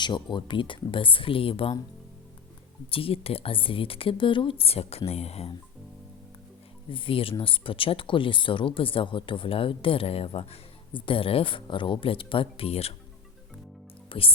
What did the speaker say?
Що обід без хліба. Діти, а звідки беруться книги? Вірно, спочатку лісоруби заготовляють дерева, з дерев роблять папір.